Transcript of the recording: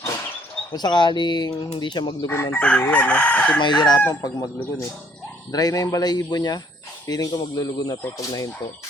Kung sakaling hindi siya maglugon ng tuluyan, no? Kasi mahihirapan pag maglugon eh. Dry na yung balahibo niya. Feeling ko maglulugon na to pag nahinto.